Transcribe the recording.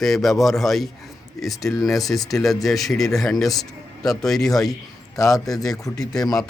ব্যবহার হয়। স্টিলনেস স্টিলের যে সিঁড়ির হ্যান্ডেলটা তৈরি হয় তাতে যে খুঁটিতে মাথা।